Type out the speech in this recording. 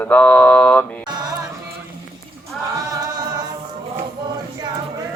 Nami.